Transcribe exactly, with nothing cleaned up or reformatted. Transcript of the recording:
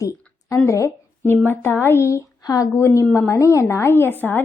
ಅಂದರೆ ನಿಮ್ಮ ತಾಯಿ ಹಾಗೂ ನಿಮ್ಮ ಮನೆಯ ನಾಯಿಯ ಸಾವಿನ.